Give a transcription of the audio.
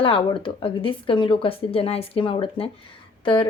आवडतो. अगदीच कमी लोक असतील ज्यांना आईस्क्रीम आवडत नाही. तर.